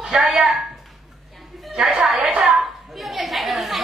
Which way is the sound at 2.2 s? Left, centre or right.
Centre.